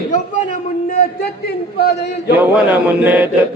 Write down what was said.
യൗവന മുന്നേറ്റത്തിൻ പാതയിൽ. യൗവന മുന്നേറ്റ.